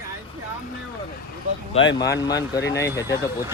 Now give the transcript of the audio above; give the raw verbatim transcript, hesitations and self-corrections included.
ભાઈ, માન માન કરીને અહીં હેઠે તો પહોંચી.